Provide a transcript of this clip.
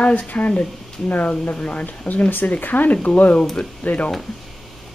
Eyes kind of, no, never mind. I was gonna say they kind of glow, but they don't.